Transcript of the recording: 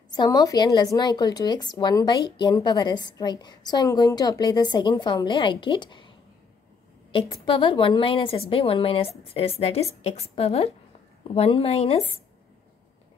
Sum of n less than or equal to x 1 by n power s, right? So I am going to apply the second formula. I get x power 1 minus s by 1 minus s, that is x power 1 minus